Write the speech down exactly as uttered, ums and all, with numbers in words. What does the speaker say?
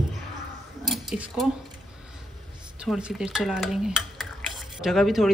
इसको थोड़ी सी देर चला लेंगे। जगह भी थोड़ी।